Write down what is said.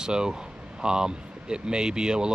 So it may be a little